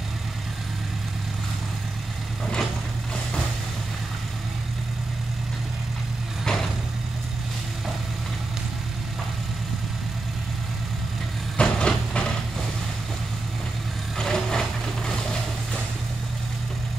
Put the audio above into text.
(no speech)